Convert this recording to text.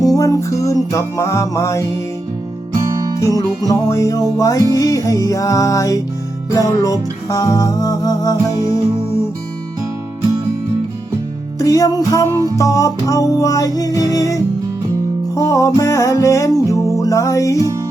หวนคืนกลับมาใหม่ ทิ้งลูกน้อยเอาไว้ให้ยาย แล้วหลบหาย เตรียมคำตอบเอาไว้ พ่อแม่เลนอยู่ไหน